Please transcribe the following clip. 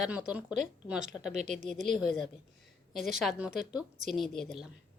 মতন করে মশলাটা বেটে দিয়ে দিলেই হয়ে যাবে। এই যে স্বাদ মতো একটু চিনি দিয়ে দিলাম।